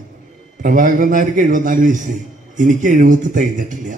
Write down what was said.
പ്രഭാകരൻ നായർക്ക് 74 വയസ്സ്, എനിക്ക് 70 തികഞ്ഞിട്ടില്ല.